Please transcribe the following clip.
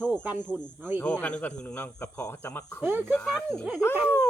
ทกันพุ่น เฮาเห็น โทกันนึกก็ถึงหนึ่งน้องกระเพาะเขาจะมาขึ้น เออ คือกัน เออ คือกัน